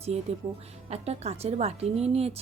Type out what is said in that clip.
ভিজিয়ে দেব। একটা কাঁচের বাটি নিয়ে নিয়েছি।